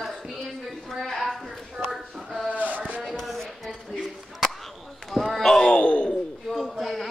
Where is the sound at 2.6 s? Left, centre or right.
Right.